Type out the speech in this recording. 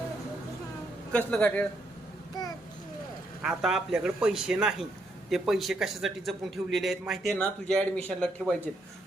कसलं गाड्या? आता आपल्याकडे पैसे नाहीत. ते पैसे कशासाठी जपून ठेवलेले आहेत माहिती आहे ना? तुझ्या ॲडमिशनला ठेवायचे.